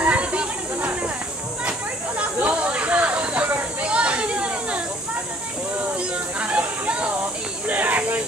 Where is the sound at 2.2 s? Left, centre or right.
Right.